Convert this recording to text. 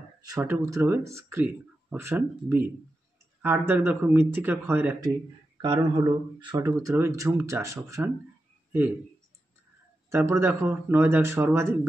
সঠিক উত্তর হবে স্ক্রি, অপশান বি। 8 দাগ দেখো, মৃত্তিকা ক্ষয়ের একটি কারণ হলো, সঠিক উত্তর হবে ঝুম চাষ, অপশান এ। তারপরে দেখো 9 দাগ, সর্বাধিক।